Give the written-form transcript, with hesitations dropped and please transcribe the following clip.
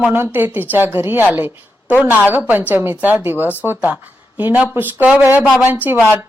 म्हणून ते तिच्या घरी आले. तो नागपंचमीचा दिवस होता. हिनं पुष्कळ वेळ बाबांची वाट.